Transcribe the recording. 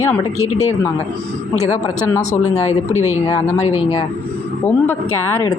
நம்மகிட்ட கேட்டுகிட்டே இருந்தாங்க. உங்களுக்கு ஏதாவது பிரச்சனைனா சொல்லுங்கள், இது இப்படி வைங்க, அந்த மாதிரி வைங்க. ரொம்ப கேர் எடுத்து.